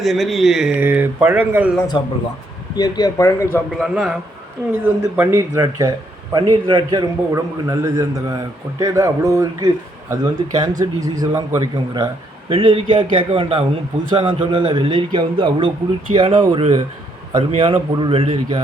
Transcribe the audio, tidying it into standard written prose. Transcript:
அதேமாரி பழங்கள்லாம் சாப்பிட்லாம். இயற்கையாக பழங்கள் சாப்பிட்லான்னா இது வந்து பன்னீர் திராட்சை. பன்னீர் திராட்சை ரொம்ப உடம்புக்கு நல்லது. அந்த கொட்டையில் அவ்வளோ இருக்குது. அது வந்து கேன்சர் டிசீஸ் எல்லாம் குறைக்குங்கிறா. வெள்ளரிக்காய் கேட்க வேண்டாம், ஒன்றும் புதுசாக நான் சொல்லலை. வெள்ளரிக்காய் வந்து அவ்வளோ குளிர்ச்சியான ஒரு அருமையான பொருள் வெள்ளரிக்காய்.